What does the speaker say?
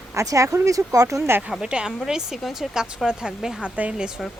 আচ্ছা, এখন কিছু কটন দেখাবো। এটা এমব্রয়ডারি সিকোয়েন্সের কাজ করা থাকবে, হাতায় লেস ওয়ার্ক।